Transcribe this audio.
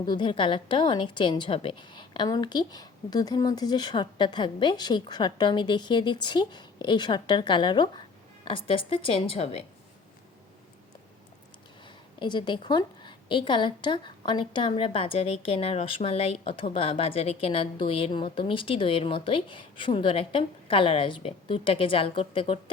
দুধের কালারটাও অনেক চেঞ্জ হবে। এমনকি দুধের মধ্যে যে সরটা থাকবে সেই সরটাও আমি দেখিয়ে দিচ্ছি, এই সরটার কালারও আস্তে আস্তে চেঞ্জ হবে। এই যে দেখুন, এই কালারটা অনেকটা আমরা বাজারে কেনা রসমালাই অথবা বাজারে কেনা দইয়ের মতো, মিষ্টি দইয়ের মতোই সুন্দর একটা কালার আসবে দুধটাকে জাল করতে করতে।